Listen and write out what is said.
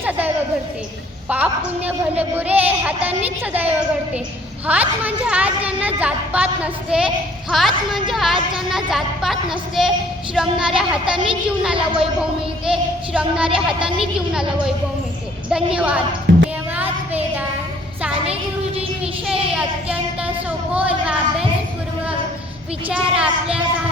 सदैव घडते. पाप पुण्य भले बुरे हातांनीच सदैव घडते. हात म्हणजे हात ज्यांना जातपात नसते, हात म्हणजे हात ज्यांना जातपात नसते. श्रमणाऱ्या हातांनी जीवनाला वैभव मिळते, श्रमणाऱ्या हातांनी जीवनाला वैभव मिळते. धन्यवाद. धन्यवाद वेदांत. साने गुरुजींविषयी अत्यंत सखोल व अभ्यासपूर्वक विचार आपल्या.